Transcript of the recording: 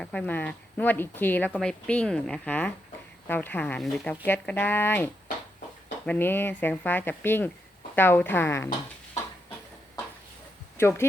ค่อยมานวดอีกทีแล้วก็มาปิ้งนะคะ เตาถ่านหรือเตาแก๊สก็ได้ วันนี้แสงฟ้าจะปิ้งเตาถ่าน จบที่